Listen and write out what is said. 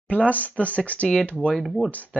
plus the 68 void votes.